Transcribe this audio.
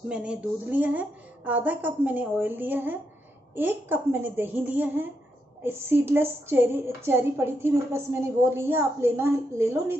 मैंने दूध लिया है, आधा कप मैंने ऑयल लिया है, 1 कप मैंने दही लिया है। Seedless cherry पड़ी थी मेरे पास, मैंने वो लिया, आप लेना ले लो, नहीं।